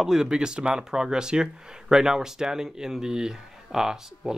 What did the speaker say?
Probably the biggest amount of progress here. Right now we're standing in the, well,